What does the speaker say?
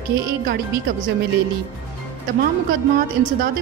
के एक गाड़ी भी कब्जे में ले ली। तमाम मुकदमात इंसदाद।